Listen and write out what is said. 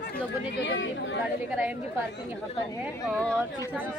लोगों ने जो जो अपनी गाड़ी लेकर आए उनकी पार्किंग यहाँ पर है और पीछे।